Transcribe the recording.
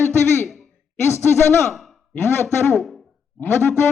ಹೇಳ್ತೀವಿ, ಇಷ್ಟು ಜನ ಯುವಕರು, ಮುದುಕರು.